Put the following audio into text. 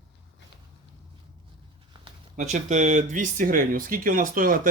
Значить, 200 гривень. Скільки вона стоїла?